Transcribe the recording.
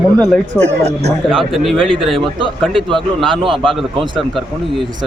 ಮುಂದೆ ಲೈಟ್ಸ್. ಯಾಕೆ ನೀವು ಹೇಳಿದರೆ ಇವತ್ತು ಖಂಡಿತವಾಗ್ಲೂ ನಾನು ಆ ಭಾಗದ ಕೌನ್ಸಿಲರ್ನ ಕರ್ಕೊಂಡು ಈ.